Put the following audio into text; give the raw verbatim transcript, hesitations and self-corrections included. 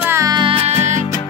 Bye.